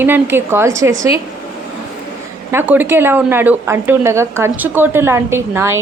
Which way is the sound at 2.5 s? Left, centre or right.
Centre.